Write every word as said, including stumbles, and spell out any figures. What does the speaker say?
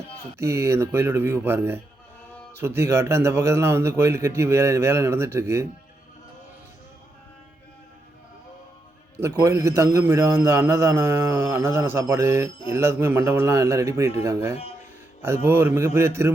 சுற்றி இந்த கோயிலோட வியூ பாருங்கள், சுற்றி காட்டுறேன். இந்த பக்கத்துலாம் வந்து கோயில் கட்டி வேலை வேலை நடந்துகிட்ருக்கு. இந்த கோயிலுக்கு தங்கும் இடம், இந்த அன்னதானம் அன்னதான சாப்பாடு எல்லாத்துக்குமே மண்டபம்லாம் எல்லாம் ரெடி பண்ணிகிட்ருக்காங்க. அது போக ஒரு மிகப்பெரிய திரு.